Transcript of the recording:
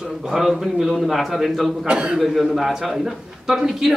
घरहरू पनि मिलाउनु भएको छ, रेन्टलको काम पनि गरिरहनु भएको छ होइन, तर पनि किन?